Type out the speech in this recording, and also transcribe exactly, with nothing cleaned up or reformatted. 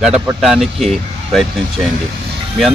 గడపటానికి ప్రయత్నం చేయండి. మీ.